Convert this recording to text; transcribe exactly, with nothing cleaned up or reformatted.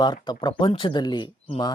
ವಾರ್ತಾ ಪ್ರಪಂಚದಲ್ಲಿ.